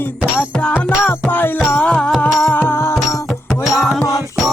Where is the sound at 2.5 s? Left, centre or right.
Left.